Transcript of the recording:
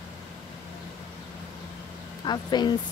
ଆଉ ଫ୍ରେଣ୍ଡସ୍।